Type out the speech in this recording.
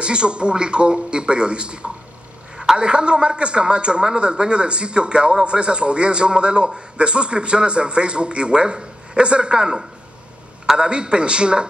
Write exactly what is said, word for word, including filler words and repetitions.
Ejercicio público y periodístico. Alejandro Márquez Camacho, hermano del dueño del sitio que ahora ofrece a su audiencia un modelo de suscripciones en Facebook y web, es cercano a David Penchyna.